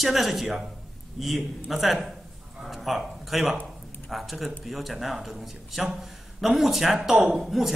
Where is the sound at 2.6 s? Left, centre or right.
Centre.